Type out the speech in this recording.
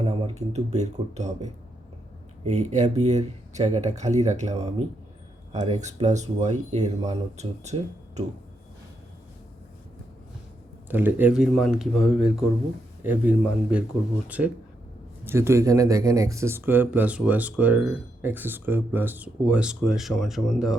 আমার কিন্তু বের করতে হবে। এই এবি এর জায়গাটা খালি রাখলাম আমি, আর x plus Y এর মান হচ্ছে 2। তাহলে এবির মান কিভাবে বের করব? এবির মান বের করব হচ্ছে, যেহেতু এখানে দেখেন x square plus y square, x square plus y square সমান সমান দেওয়া।